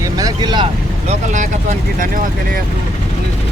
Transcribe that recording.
మెదక్ జిల్లా లోకల్ నాయకత్వానికి ధన్యవాదాలు తెలియజేస్తూ.